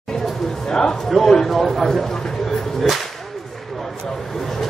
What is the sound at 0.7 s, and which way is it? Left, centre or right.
A man's voice, centre.